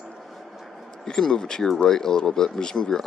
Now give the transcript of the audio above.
You can move it to your right a little bit. Just move your